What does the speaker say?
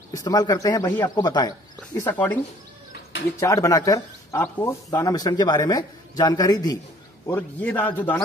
इस्तेमाल करते हैं वही आपको बताएं। इस अकॉर्डिंग ये चार्ट बनाकर आपको दाना मिश्रण के बारे में जानकारी दी। और ये जो दाना